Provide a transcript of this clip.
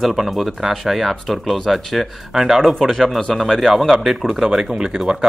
பண்ணும்போது கிராஷ் ஆகி app store close ஆச்சு. அண்ட் அடோப் ஃபோட்டோஷாப் நான் சொன்ன மாதிரி அவங்க அப்டேட் கொடுக்குற வரைக்கும் உங்களுக்கு இது ஒர்க்.